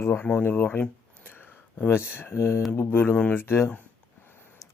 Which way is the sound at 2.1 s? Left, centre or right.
Left.